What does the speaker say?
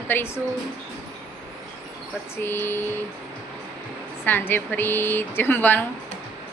કરીશું, પછી સાંજે ફરી જમવાનું.